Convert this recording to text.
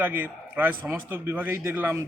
আগে প্রায় সমস্ত বিভাগেই দেখলাম।